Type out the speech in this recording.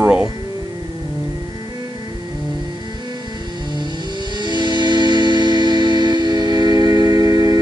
Roll.